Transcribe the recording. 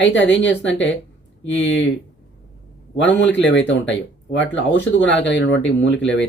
అయితే అదేం చేస్తుందంటే ఈ వనమూలికలు ఏవైతే ఉంటాయో వాటిలో ఔషధ గుణాలు కలిగినటువంటి మూలికలు ఏవైతే